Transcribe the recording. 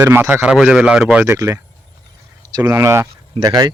মাথা খারাপ হয়ে যাবে লাউয়ের বয়স দেখলে। চলুন আমরা দেখাই।